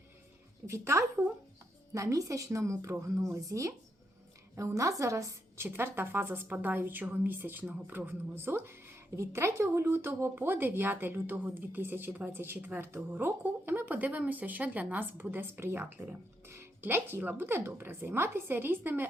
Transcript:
Вітаю на місячному прогнозі. У нас зараз четверта фаза спадаючого місячного прогнозу від 3 лютого по 9 лютого 2024 року, і ми подивимося, що для нас буде сприятливим. Для тіла буде добре займатися різними